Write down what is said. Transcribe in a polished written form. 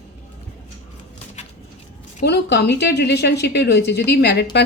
কোনো কমিটেড রিলেশনশিপে রয়েছে, যদি ম্যারিড।